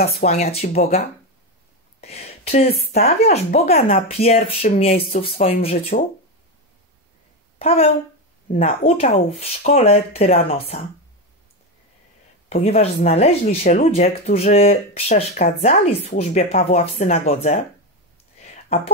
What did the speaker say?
Zasłania ci Boga? Czy stawiasz Boga na pierwszym miejscu w swoim życiu? Paweł nauczał w szkole Tyrannosa. Ponieważ znaleźli się ludzie, którzy przeszkadzali służbie Pawła w synagodze,